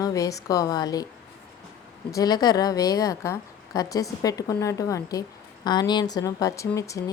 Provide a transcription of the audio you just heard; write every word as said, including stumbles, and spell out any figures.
వేసుకోవాలి. జీలకర్ర వేగాక కట్ చేసి పెట్టుకున్నటువంటి ఆనియన్స్ను, పచ్చిమిర్చిని.